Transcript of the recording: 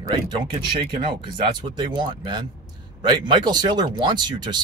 Right? Don't get shaken out, because that's what they want, man. Right? Michael Saylor wants you to